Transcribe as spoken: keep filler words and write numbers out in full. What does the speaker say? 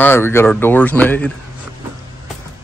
All right, we got our doors made.